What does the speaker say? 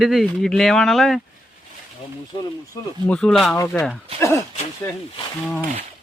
ఇది వీటిని ఏమనాలి? ముసులు ముసులు. ముసులా, ఓకే. మూసేసింది. ఆహా.